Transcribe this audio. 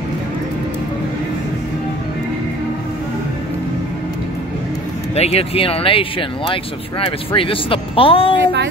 Thank you, Kino Nation. Like, subscribe. It's free. This is the Palm.